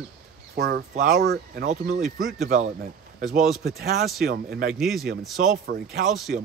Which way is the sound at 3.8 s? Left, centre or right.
Right.